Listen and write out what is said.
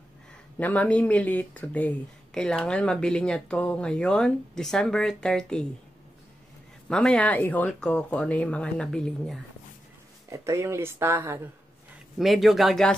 Na mamimili today. Kailangan mabili niya to ngayon, December 30. Mamaya, i-haul ko kung ano yung mga nabili niya. Ito yung listahan. Medyo gagas.